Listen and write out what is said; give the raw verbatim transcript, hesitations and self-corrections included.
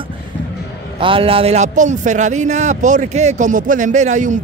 A la de la Ponferradina, porque como pueden ver hay un